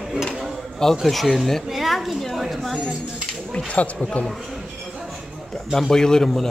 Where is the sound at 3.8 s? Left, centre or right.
Left.